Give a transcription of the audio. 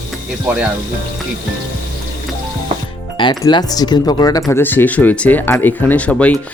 এরপরে আরও কি কি। At last chicken পকোড়াটা ভাজা শেষ হয়েছে, আর এখানে সবাই।